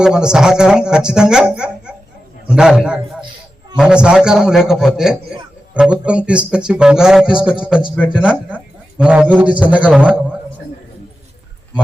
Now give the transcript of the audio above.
మన సహకారం ఖచ్చితంగా ఉండాలి. మన సహకారం లేకపోతే ప్రభుత్వం తీసుకొచ్చి బంగారం తీసుకొచ్చి పంచిపెట్టినా మనం అభివృద్ధి చెందగలమా?